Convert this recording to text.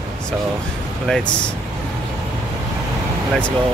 So let's go.